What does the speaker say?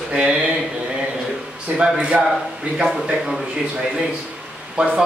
Tem, tem. Você vai brincar com tecnologia israelense? Pode falar.